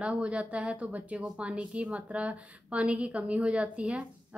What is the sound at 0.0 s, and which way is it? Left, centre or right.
A woman's voice, right.